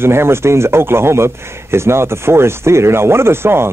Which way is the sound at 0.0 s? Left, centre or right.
Right.